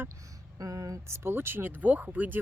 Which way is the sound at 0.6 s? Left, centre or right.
Right.